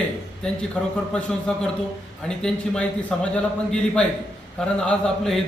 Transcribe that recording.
त्यांची खरोखर प्रशंसा करतो आणि त्यांची माहिती समाजाला पण गेली पाहिजे, कारण आज आपलं हे.